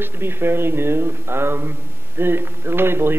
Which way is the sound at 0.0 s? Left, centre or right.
Right.